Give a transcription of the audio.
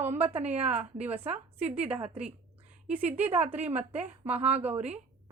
ಒಂಬತ್ತನೆಯ ದಿವಸ ಸಿದ್ಧಿದಾತ್ರಿ. ಈ ಸಿದ್ಧಿದಾತ್ರಿ ಮತ್ತು ಮಹಾಗೌರಿ.